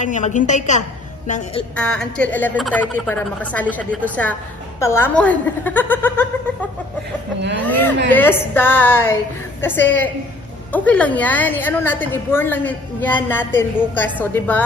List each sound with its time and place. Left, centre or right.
0.0 s a woman's voice: left
1.8 s a woman's voice: centre
7.6 s a woman's voice: centre